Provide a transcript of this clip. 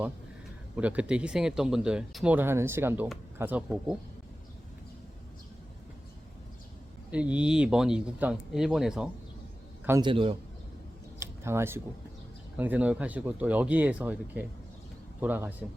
우리가 그때 희생했던 분들 추모를 하는 시간도 가져보고, 이 먼 이국 땅 일본에서 강제노역 당하시고 강제노역하시고 또 여기에서 이렇게 돌아가신.